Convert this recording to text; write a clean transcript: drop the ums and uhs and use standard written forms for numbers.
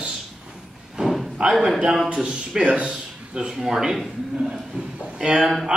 I went down to Smith's this morning, and